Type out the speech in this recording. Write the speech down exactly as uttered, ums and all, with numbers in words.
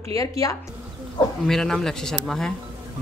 Clear किया। मेरा नाम लक्ष्य शर्मा है।